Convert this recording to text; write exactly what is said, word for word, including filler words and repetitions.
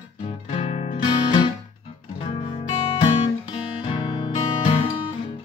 (no speech)